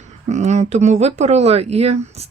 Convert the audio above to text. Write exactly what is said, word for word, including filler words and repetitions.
Тому випорола і.